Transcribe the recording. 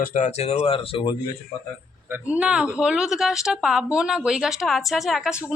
গাছটা আছে দাও, আর সে হলদি গাছের পাতা। না, হলুদ গাছটা পাবো না গো, এই গাছটা আছে আছে একা শুকনো।